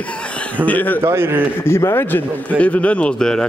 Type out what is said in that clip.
Yeah. Diary. Imagine if the nun was there.